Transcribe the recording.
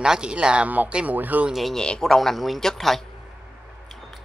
Nó chỉ là một cái mùi hương nhẹ nhẹ của đậu nành nguyên chất thôi.